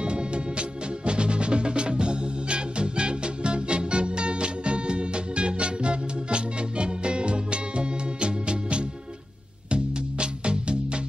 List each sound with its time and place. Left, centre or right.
0.0 s music: right